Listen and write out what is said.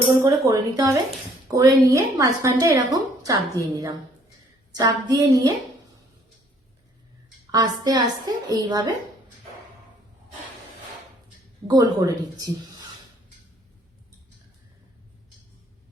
গোল করে করে নিতে হবে। করে নিয়ে মাঝখানটা এরকম চাপ দিয়ে নিলাম। চাপ দিয়ে নিয়ে আস্তে আস্তে এইভাবে গোল করে নিচ্ছি।